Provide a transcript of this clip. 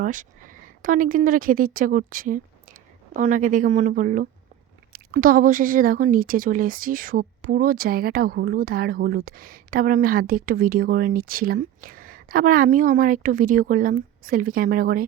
রস। তো অনেক দিন ধরে খেতে ইচ্ছা করছে, ওনাকে দেখে মনে পড়লো। তো অবশেষে দেখো নিচে চলে এসেছি, সব পুরো জায়গাটা হলুদ আর হলুদ। তারপর আমি হাত দিয়ে একটু ভিডিও করে নিচ্ছিলাম, তারপর আমিও আমার একটু ভিডিও করলাম সেলফি ক্যামেরা করে।